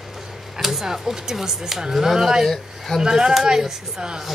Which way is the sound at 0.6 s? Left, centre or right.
Centre.